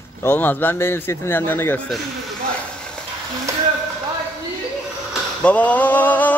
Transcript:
Olmaz, ben benim bisikletin yanlarını gösteririm. Baba baba baba baba.